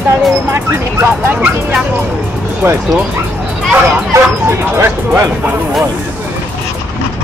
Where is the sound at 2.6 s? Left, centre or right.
Right.